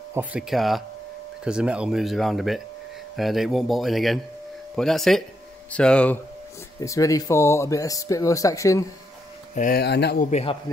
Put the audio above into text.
off the car because the metal moves around a bit. It won't bolt in again. But that's it. So it's ready for a bit of spit roast action, and that will be happening.